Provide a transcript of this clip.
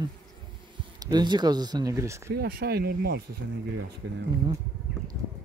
Din ce cauză să negresc? Păi așa e normal să se negrească.